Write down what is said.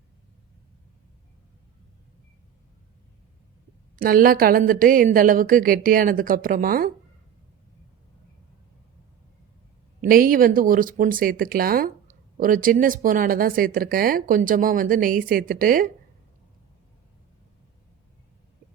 நல்லா கலந்துட்டு இந்த அளவுக்கு கெட்டியானதுக்கப்புறமா நெய் வந்து ஒரு ஸ்பூன் சேர்த்துக்கலாம். ஒரு சின்ன ஸ்பூனால தான் சேர்த்துருக்கேன். கொஞ்சமாக வந்து நெய் சேர்த்துட்டு.